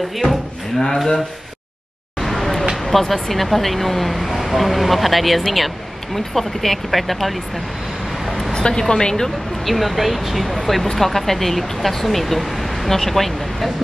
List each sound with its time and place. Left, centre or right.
0.2 s speech: centre
2.1 s vehicle: centre
2.8 s speech: centre
8.5 s speech: left
9.7 s speech: centre